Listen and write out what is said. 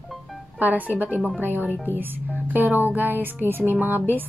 Para sa iba't ibang priorities. Pero guys, kung sa may mga business,